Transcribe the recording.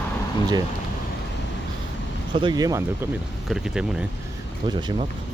이제 허덕이게 만들 겁니다. 그렇기 때문에 더 조심하고.